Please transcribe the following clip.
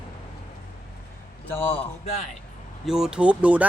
จอ ทูบได้ YouTube ดูได้